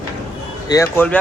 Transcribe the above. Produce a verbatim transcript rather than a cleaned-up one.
ये कोलब्या.